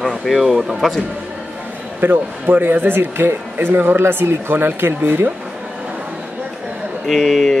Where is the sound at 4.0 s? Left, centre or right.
Right.